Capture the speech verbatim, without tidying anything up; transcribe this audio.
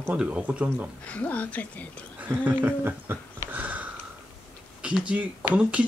かんで赤ちゃんだもん。赤ちゃんではないよ。生地、この生地。